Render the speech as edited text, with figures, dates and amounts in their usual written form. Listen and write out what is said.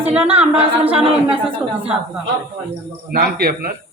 ছিল না, আমরা মেসেজ করতে ছাড়তাম। নাম কি আপনার?